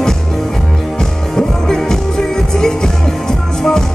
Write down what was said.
Robię.